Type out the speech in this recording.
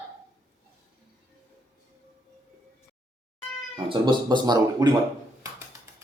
हां, चल बस बस, मार उडी, उडी मार.